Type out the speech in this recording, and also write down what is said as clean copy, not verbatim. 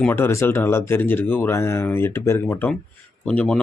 மட்டும் ரிசல்ட் நல்லா தெரிஞ்சிருக்கு. ஒரு 8 பேருக்கு மட்டும் கொஞ்சம் முன்ன.